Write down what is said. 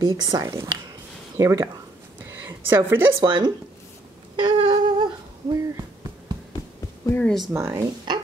Be exciting. Here we go. So for this one, where is my